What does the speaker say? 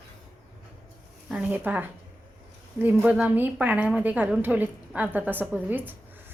आणि हे पहा, लिंब ना मी पाण्यामध्ये घालून ठेवले अर्धा तासापूर्वीच.